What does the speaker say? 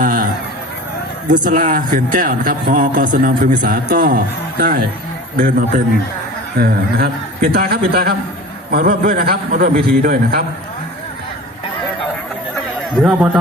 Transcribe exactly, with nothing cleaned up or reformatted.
บุษราเขื่อนแก้วนะครับผอกศนอำเภอเมษาก็ได้เดินมาเป็นเออนะครับปิดตาครับปิดตาครับ มาร่วมด้วยนะครับ มาร่วมพิธีด้วยนะครับ เดี๋ยวอบต.